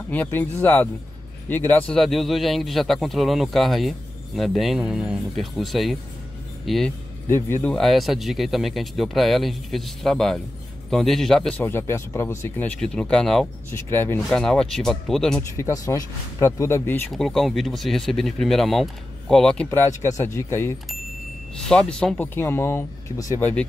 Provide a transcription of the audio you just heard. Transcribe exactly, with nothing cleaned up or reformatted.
Em aprendizado. E graças a Deus hoje a Ingrid já está controlando o carro aí, né, bem no, no, no percurso aí. E devido a essa dica aí também que a gente deu para ela, a gente fez esse trabalho. Então desde já, pessoal, já peço para você que não é inscrito no canal, se inscreve no canal, ativa todas as notificações para toda vez que eu colocar um vídeo vocês receberem de primeira mão. Coloque em prática essa dica aí. Sobe só um pouquinho a mão que você vai ver.